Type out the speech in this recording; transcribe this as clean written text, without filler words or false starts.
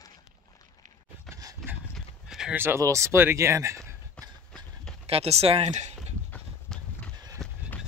Here's our little split again. Got the sign.